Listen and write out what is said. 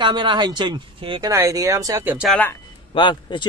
Camera hành trình thì cái này thì em sẽ kiểm tra lại. Vâng.